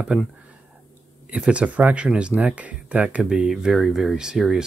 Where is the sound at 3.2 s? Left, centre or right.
Centre.